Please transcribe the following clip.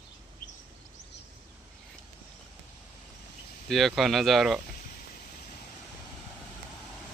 દેખો નજારો.